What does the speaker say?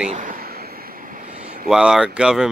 While our government